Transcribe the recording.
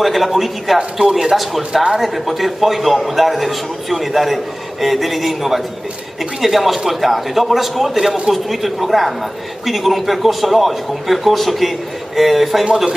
Che la politica torni ad ascoltare per poter poi dopo dare delle soluzioni e dare delle idee innovative. E quindi abbiamo ascoltato e dopo l'ascolto abbiamo costruito il programma, quindi con un percorso logico, un percorso che fa in modo che